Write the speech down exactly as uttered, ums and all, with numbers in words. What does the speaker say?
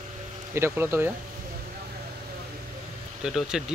এটা খোলা তো ভাইয়া। তো এটা হচ্ছে।